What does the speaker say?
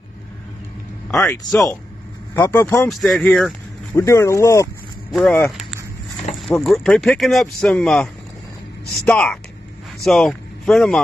All right, so Pop Up Homestead here. We're doing a little, we're picking up some stock. So, a friend of mine.